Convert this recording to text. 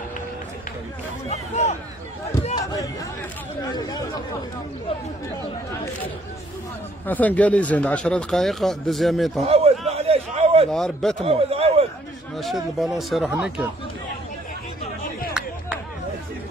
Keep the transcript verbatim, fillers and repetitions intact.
مثلا قال زين عشرة دقائق deuxième mi-temps. عاود معليش عاود. نهار bêtement. عاود عاود. ماشي البالونس يروح نيكل.